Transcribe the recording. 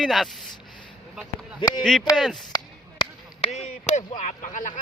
Pinas. Defense. Defense. Napakalakas.